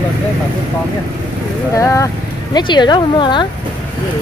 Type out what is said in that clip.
Đó, nó chỉ ở đó mua đó.